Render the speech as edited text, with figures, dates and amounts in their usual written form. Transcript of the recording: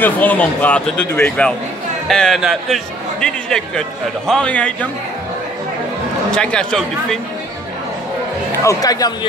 Met volle mond praten, dat doe ik wel. En dus dit is lekker de haring eten. Zij krijgt zo de vin. Oh, kijk dames en heren.